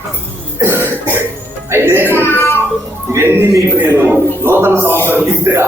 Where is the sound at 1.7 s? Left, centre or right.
Right.